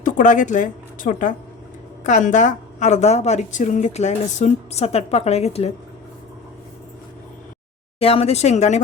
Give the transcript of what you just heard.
तुकडा घेतला आहे छोटा, कांदा अर्धा बारीक चिरून घेतला आहे, लसूण 7-8 पाकळ्या घेतल्यात. यामध्ये शेंगदाणे.